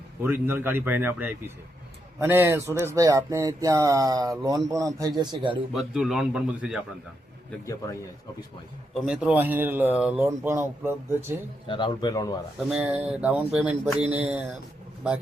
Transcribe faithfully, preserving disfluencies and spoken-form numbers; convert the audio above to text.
Original ગાડી ભાઈને આપણે આપી છે. અને સુરેશભાઈ, આપને ત્યાં લોન પણ થઈ જશે ગાડી ઉપર? બધું લોન પણ બધું થઈ જાય આપણે ત્યાં જગ્યા પર, અહીંયા ઓફિસમાં જ. તો મિત્રો, અહીં લ- લોન પણ ઉપલબ્ધ છે. રાહુલભાઈ લોનવાળા. તમે ડાઉન પેમેન્ટ ભરીને બાકી.